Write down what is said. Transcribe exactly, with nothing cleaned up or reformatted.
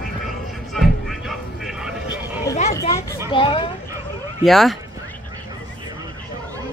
Is that Jack Sparrow? Yeah.